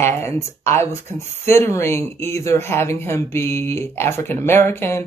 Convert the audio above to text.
And I was considering either having him be African American.